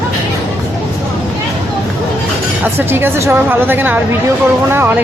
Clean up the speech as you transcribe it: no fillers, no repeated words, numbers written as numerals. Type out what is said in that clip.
আচ্ছা ঠিক আছে, সবাই ভালো থাকেন, আর ভিডিও করবো না অনেক।